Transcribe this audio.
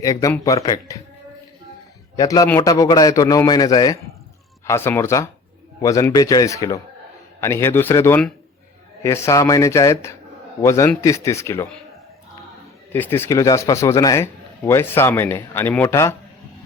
एकदम परफेक्ट. यातला मोठा बोकडा आहे तो 9 महिन्याचा आहे, हा समोरचा, वजन 42 किलो. आणि हे दुसरे दोन हे 6 महिन्याचे आहेत, वजन 30-30 किलो, 30-30 किलोच्या आसपास वजन आहे, वय 6 महिने. आणि मोठा.